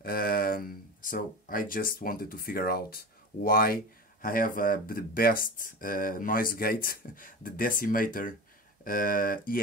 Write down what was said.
So I just wanted to figure out why I have the best noise gate, the Decimator